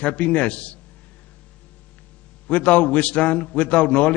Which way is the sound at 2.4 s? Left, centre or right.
Left.